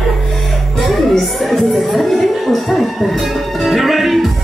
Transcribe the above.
Terminus, vous êtes arrivés au top. You ready?